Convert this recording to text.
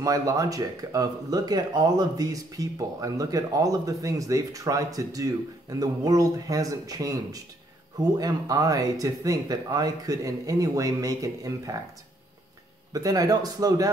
My logic of look at all of these people and look at all of the things they've tried to do and the world hasn't changed. Who am I to think that I could in any way make an impact? But then I don't slow down.